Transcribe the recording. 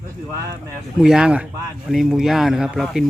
หมูย่างอ่ะวันนี้หมูย่างนะครับ เรากิน